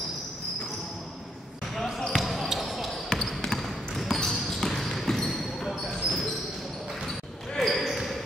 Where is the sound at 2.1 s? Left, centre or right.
Centre.